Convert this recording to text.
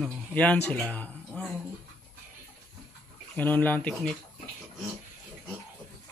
Yan sila. Oh. Ganun lang ang technique.